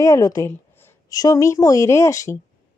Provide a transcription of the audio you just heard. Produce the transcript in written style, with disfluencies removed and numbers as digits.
Al hotel. Yo mismo iré allí.